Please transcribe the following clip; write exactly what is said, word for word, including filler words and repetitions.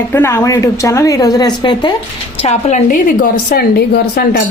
To Nagamani YouTube channel. ఈరోజు recipe అయితే చేపలండి. ఇది గొరస అండి, గొరస అంటారు.